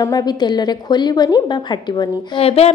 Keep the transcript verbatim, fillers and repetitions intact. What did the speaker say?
ଜମା ବି ତେଲରେ ଖୋଲିବନି ବା ଫାଟିବନି। ତ ଏବେ।